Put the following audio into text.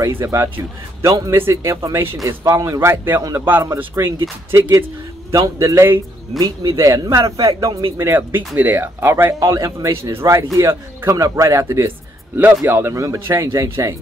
Crazy About You. Don't miss it. Information is following right there on the bottom of the screen. Get your tickets. Don't delay. Meet me there. Matter of fact, don't meet me there. Beat me there. All right. All the information is right here. Coming up right after this. Love y'all. And remember, change ain't change.